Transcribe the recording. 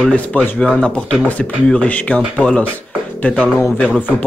L'espace, je veux un appartement, c'est plus riche qu'un palace. Tête à l'envers, le flow.